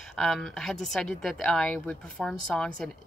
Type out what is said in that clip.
I had decided that I would perform songs that